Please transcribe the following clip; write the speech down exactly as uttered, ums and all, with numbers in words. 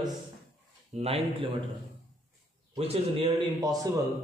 Nine kilometer, which is nearly impossible.